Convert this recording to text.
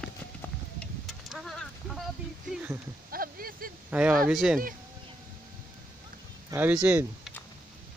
Habisin. Habisin. Ayo habisin. Habisin.